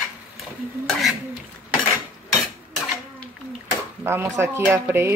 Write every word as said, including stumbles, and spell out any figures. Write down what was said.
Vamos aquí a freír.